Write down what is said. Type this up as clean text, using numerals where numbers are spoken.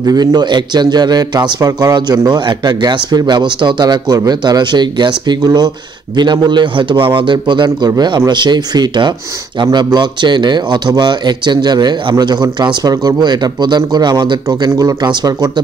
বিভিন্ন এক্সচেঞ্জারে ট্রান্সফার করার জন্য একটা গ্যাস ফির ব্যবস্থাও তারা করবে। তারা সেই গ্যাস ফিগুলো বিনামূল্যে হয়তোবা আমাদের প্রদান করবে। আমরা সেই ফিটা আমরা ব্লক চেইনে অথবা এক্সচেঞ্জারে আমরা যখন ট্রান্সফার করব, এটা প্রদান করে আমাদের টোকেনগুলো ট্রান্সফার করতে।